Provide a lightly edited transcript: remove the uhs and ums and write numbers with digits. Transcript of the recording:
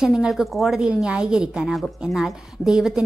നിങ്ങൾക്ക് കോടതിയിൽ ന്യായീകരിക്കാനാകും. എന്നാൽ ദൈവത്തിന്റെ